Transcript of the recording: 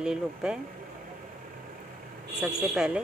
Loop पे सबसे पहले।